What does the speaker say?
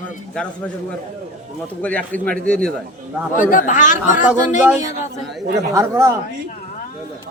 গারস মাসে মতন করে 1 কেজি মাটি দিয়ে নিয়ে যায়। ওটা ভার করার জন্যই নিয়ে যাচ্ছে। ওটা ভার করা।